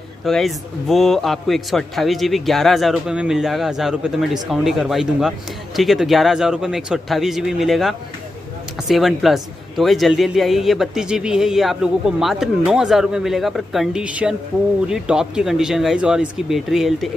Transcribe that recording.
तो गाइज़ वो आपको 128 GB 11,000 रुपये में मिल जाएगा। 1000 रुपये तो मैं डिस्काउंट ही करवा ही दूंगा, ठीक है। तो 11,000 रुपये में 128 GB मिलेगा 7 प्लस। तो गाइस जल्दी जल्दी आइए। ये 32 GB है, ये आप लोगों को मात्र 9,000 रुपये मिलेगा, पर कंडीशन पूरी टॉप की कंडीशन गाइज, और इसकी बैटरी हेल्थ।